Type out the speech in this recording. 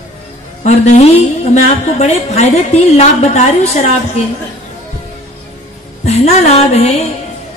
और नहीं तो मैं आपको बड़े फायदे, 3 लाभ बता रही हूं शराब के। पहला लाभ है।